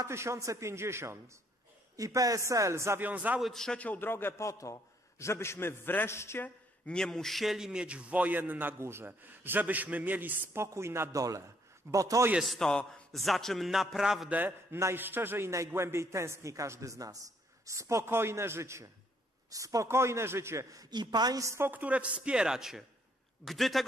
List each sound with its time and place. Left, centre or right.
0.1 s a man's voice: right
2.0 s a man's voice: right
3.0 s a man's voice: right
3.3 s a man's voice: centre
3.6 s a man's voice: centre; by 6.4 s left
6.4 s a man's voice: centre; by 10.5 s right
10.5 s a man's voice: right
11.1 s a man's voice: right
12.4 s a man's voice: centre
14.3 s a man's voice: right
20.7 s a man's voice: right
21.4 s a man's voice: right
21.6 s a woman's voice: right; by 23.8 s centre